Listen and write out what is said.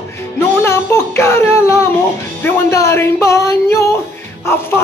Non abboccare all'amo, devo andare in bagno a fare.